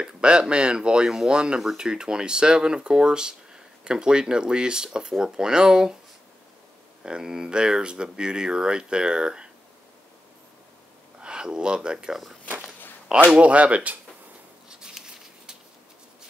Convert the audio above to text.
Batman Volume 1, number 227, of course, completing at least a 4.0. And there's the beauty right there. I love that cover. I will have it.